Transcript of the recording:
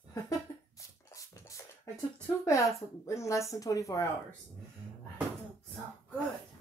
I took two baths in less than 24 hours. I feel so good.